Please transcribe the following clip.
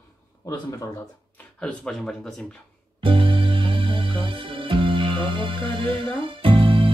O lăsăm pentru altă dată. Haideți să facem varianta simplă. Am o casă ca oricare, da?